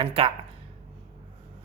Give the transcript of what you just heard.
กะ